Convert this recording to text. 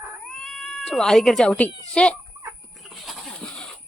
വായിക്കൽ ചവിട്ടി. ശേ.